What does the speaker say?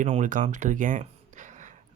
நான் உங்களுக்கு காமிச்சிட்டு இருக்கேன்.